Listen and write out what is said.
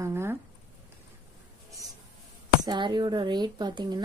சாரியோட ரேட் பார்த்தீங்கன்னா.